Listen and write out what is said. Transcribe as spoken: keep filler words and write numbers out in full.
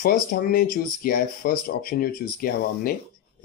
First हमने choose किया है, फर्स्ट ऑप्शन जो चूज़ किया है वो हमने।